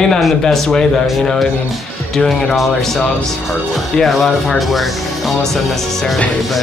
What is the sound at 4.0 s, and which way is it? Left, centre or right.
Speech, centre.